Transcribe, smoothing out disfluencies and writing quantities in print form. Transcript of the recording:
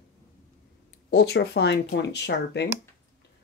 Ultra fine point Sharpie.